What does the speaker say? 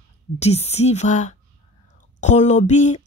Deceive her, Kolobi.